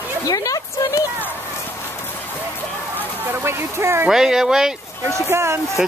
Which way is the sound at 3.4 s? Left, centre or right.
Right.